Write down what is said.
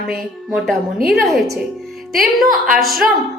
નામે મોટા મુનિ રહે છે. તેમનો આશ્રમ.